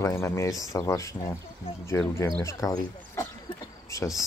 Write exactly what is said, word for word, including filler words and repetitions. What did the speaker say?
Kolejne miejsca właśnie, gdzie ludzie mieszkali przez